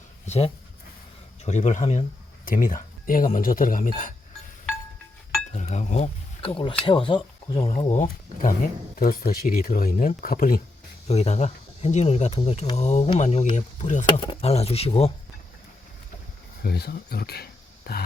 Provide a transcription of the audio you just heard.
이제 조립을 하면 됩니다. 얘가 먼저 들어갑니다. 들어가고 거꾸로 세워서 고정을 하고, 그 다음에 더스트 실이 들어있는 커플링 여기다가 엔진오일 같은 걸 조금만 여기에 뿌려서 발라주시고, 여기서 이렇게 딱.